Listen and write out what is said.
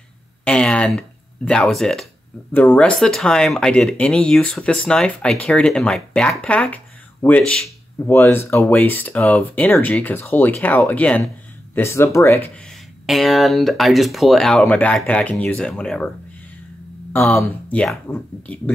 And that was it. The rest of the time I did any use with this knife, I carried it in my backpack, which was a waste of energy because holy cow, again, this is a brick, and I just pull it out of my backpack and use it and whatever. Yeah.